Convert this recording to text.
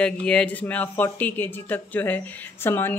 गया है, जिसमें आप 40 kg तक जो है सामान।